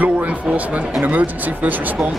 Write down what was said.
Law enforcement, in emergency first response.